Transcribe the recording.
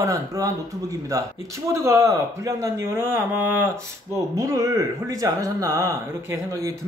하는 그러한 노트북입니다. 이 키보드가 불량난 이유는 아마 뭐 물을 흘리지 않으셨나 이렇게 생각이 듭니다.